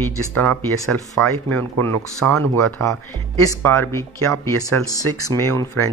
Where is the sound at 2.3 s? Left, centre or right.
Right.